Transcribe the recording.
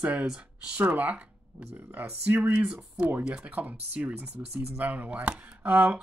Says Sherlock. Was it Series 4? Yes, they call them series instead of seasons. I don't know why.